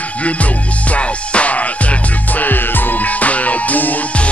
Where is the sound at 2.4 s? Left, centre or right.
Left.